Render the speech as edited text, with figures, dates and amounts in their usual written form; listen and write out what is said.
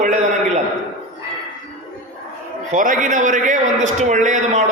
ಒಳ್ಳೇದನ್ನಂಗಿಲ್ಲ ಅಂತ. ಹೊರಗಿನವರಿಗೆ ಒಂದಿಷ್ಟು ಒಳ್ಳೆಯದು ಮಾಡೋ.